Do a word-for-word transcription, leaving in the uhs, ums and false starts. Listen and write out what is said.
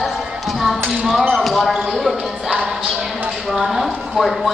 Matthew Marr of Waterloo against Adam Chan of Toronto, court one.